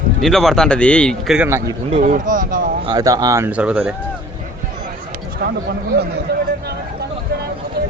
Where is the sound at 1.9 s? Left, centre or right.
Right.